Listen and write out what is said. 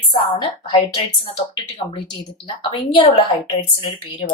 ആണ്. ഹൈഡ്രൈഡ്സിനകത്ത് octet complete ചെയ്തിട്ടില്ല. അപ്പൊ ഇങ്ങനെയുള്ള ഹൈഡ്രൈഡ്സിന് ഒരു പേര്.